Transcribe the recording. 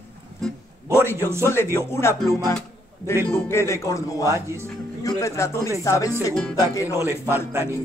Boris Johnson le dio una pluma del duque de Cornualles y un retrato de Isabel II que no le falta ni.